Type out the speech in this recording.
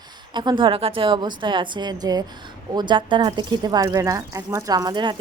এখন ধরা কাঁচা অবস্থায় আছে যে ও যাত্রার হাতে খেতে পারবে না, একমাত্র আমাদের হাতে।